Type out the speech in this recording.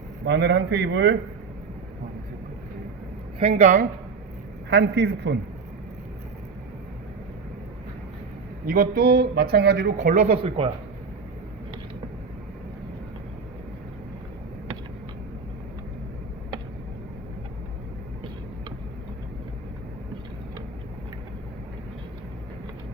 마늘 한 테이블, 생강 한 티스푼. 이것도 마찬가지로 걸러서 쓸 거야.